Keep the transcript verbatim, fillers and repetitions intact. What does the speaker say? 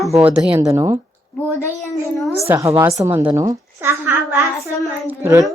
బోధయందును, బోధయందును, సహవాసమందును, సహవాసమందును.